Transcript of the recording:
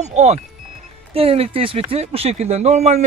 10. Derinlik tespiti bu şekilde. Normal.